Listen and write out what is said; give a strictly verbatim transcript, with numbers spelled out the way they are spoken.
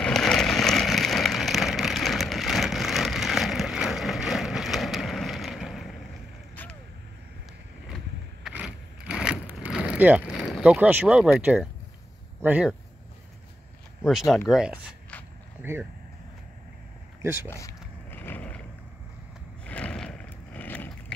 Yeah, go across the road right there. Right here. Where it's not grass. Right here. This way.